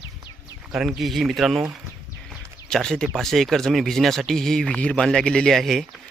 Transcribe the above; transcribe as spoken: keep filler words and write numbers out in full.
कारण की ही मित्रांनो, चारशे ते पाचशे एकर जमीन भिजण्यासाठी ही विहीर बांधल्या गेलेली आहे.